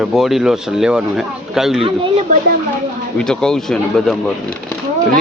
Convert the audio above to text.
Body lotion લેવાનું હે, કયું લીધું? એ તો કહું છું ને, બદામ વાળું.